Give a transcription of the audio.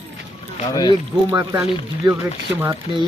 आणि एक गोमाता आणि दिव्यवृक्ष महात्म्य.